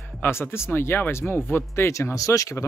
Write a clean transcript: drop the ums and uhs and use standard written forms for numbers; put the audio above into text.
Соответственно, я возьму вот эти носочки, потому